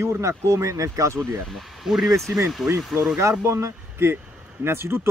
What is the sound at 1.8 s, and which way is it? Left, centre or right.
Speech, centre.